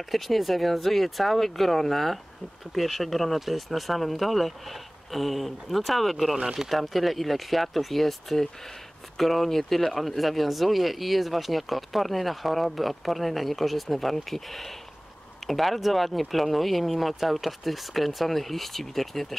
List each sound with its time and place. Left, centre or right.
0.1 s speech: centre
6.3 s speech: centre
6.7 s speech: centre